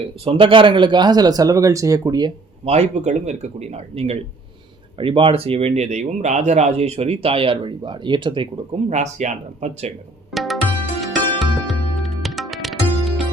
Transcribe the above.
சொந்தக்காரங்களுக்காக சில செலவுகள் செய்யக்கூடிய வாய்ப்புகளும் இருக்கக்கூடிய நாள். நீங்கள் வழிபாடு செய்ய வேண்டிய தெய்வம் ராஜராஜேஸ்வரி தாயார் வழிபாடு ஏற்றத்தை கொடுக்கும். ராசியா நிறம் பச்சை நிறம்.